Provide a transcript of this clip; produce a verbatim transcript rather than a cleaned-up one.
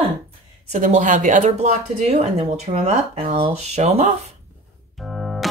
So then we'll have the other block to do, and then we'll trim them up and I'll show them off.